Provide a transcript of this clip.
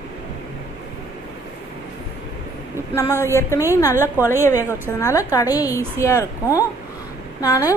நம்ம ஏற்கனவே நல்லா கொலைய வேக வச்சதுனால கடையை ஈஸியாக இருக்கும். நான்.